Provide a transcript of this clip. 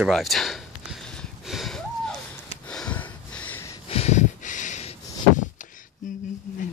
Arrived.